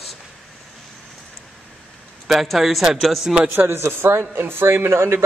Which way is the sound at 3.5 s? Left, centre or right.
Right.